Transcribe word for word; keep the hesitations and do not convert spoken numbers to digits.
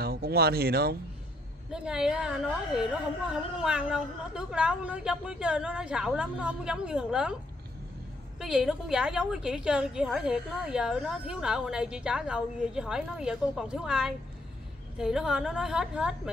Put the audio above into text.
Có ngoan hiền không? Đến ngay đó nó thì nó không có không có ngoan đâu, nó tước láo, nó dốc nó chơi, nó nó xạo lắm, nó không giống như thằng lớn. Cái gì nó cũng giả giấu cái chị hết trơn. Chị hỏi thiệt nó giờ nó thiếu nợ hồi này chị trả rồi, gì chị hỏi nó bây giờ con còn thiếu ai thì nó nó nói hết hết.